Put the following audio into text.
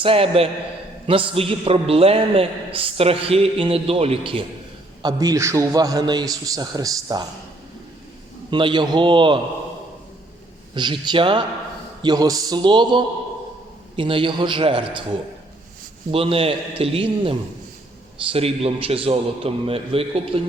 Себе, на свої проблеми, страхи і недоліки, а більше уваги на Ісуса Христа, на Його життя, Його Слово і на Його жертву. Бо не тлінним сріблом чи золотом ми викуплені.